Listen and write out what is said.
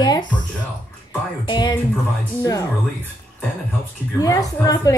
Yes. Or gel. Biotene can provide soothing relief, and it helps keep your mouth healthy. Yes, we're not going.